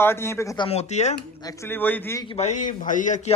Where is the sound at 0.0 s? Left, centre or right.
Centre; by 1.1 s left.